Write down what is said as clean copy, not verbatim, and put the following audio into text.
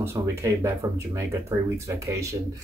When we came back from Jamaica, 3 weeks vacation.